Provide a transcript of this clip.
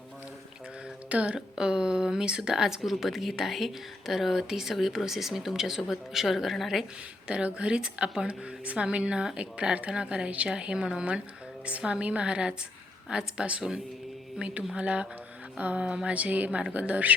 तर मी सुद्धा आज गुरुपद घेत आहे. तर ती सगळी प्रोसेस मी तुमच्यासोबत शेअर करणार आहे. तर घरीच आपण स्वामींना एक प्रार्थना करायची आहे मनोमन. स्वामी महाराज, आजपासून मी तुम्हाला माझे मार्गदर्शक.